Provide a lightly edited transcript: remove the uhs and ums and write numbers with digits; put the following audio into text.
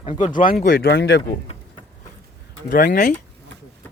Drawing কই? ড্রয়িংটা কো? Drawing নাই?